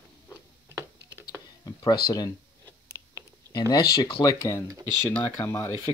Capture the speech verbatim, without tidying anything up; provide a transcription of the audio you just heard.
And press it in. And that should click in. It should not come out. If it